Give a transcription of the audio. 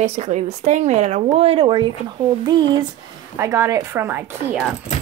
Basically this thing made out of wood where you can hold these. I got it from IKEA.